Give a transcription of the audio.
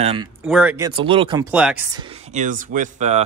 Where it gets a little complex is with